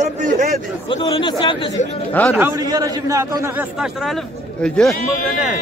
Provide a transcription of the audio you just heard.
ربي هادي. ودور الناس يا عبد العزيز. الحوليه راه جبنا عطونا فيها 16000. اييه.